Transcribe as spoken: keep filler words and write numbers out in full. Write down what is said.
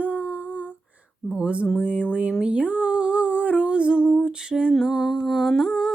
Бо з милим я розлучена.